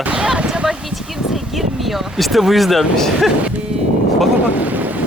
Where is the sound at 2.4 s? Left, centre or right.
Centre.